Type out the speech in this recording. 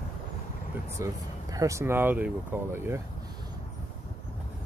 Bits of personality, we'll call it, yeah.